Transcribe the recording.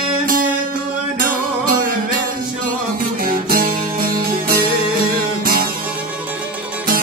Me të nërë veç.